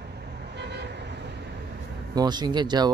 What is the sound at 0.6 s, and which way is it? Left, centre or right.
Vehicle, right.